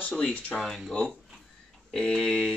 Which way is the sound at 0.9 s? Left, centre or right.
Centre.